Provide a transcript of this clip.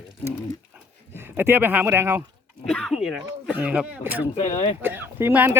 ไอเตี้ยไปหาหมดแดงเขา นี่นะ นี่ครับ ปรุงใส่เลย ทีมงาน